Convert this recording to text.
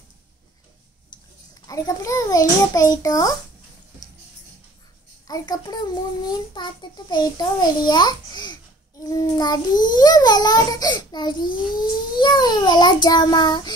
அதுக்கப்புறம் வெளியே போயிட்டோம். அதுக்கப்புறம் 3 மீன் பார்த்துட்டு போயிட்டோம் வெளியே. நிறைய விளையாட்டு ஜாமான்.